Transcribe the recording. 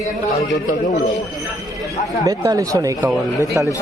4251, 42.